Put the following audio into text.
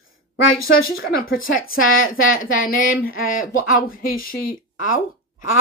Right, so she's going to protect their name. How?